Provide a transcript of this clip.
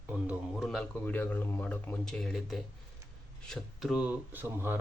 ಒಂದು 3-4 ವಿಡಿಯೋಗಳನ್ನ ಮಾಡೋಕ್ಕೆ ಮುಂಚೆ ಹೇಳಿದ್ದೆ, ಶತ್ರು ಸಂಹಾರ.